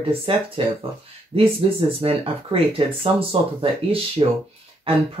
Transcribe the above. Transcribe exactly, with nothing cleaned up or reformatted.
Deceptive. These businessmen have created some sort of an issue and